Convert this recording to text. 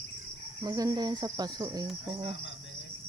Maganda yan sa paso eh. Oo.